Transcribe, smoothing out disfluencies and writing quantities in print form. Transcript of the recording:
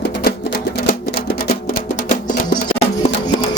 (no speech)